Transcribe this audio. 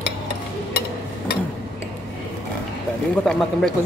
Tadi kau tak makan breakfast.